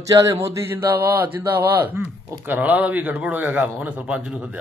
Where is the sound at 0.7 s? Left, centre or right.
Right.